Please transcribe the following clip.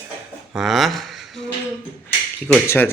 হ্যাঁ, কি করছো?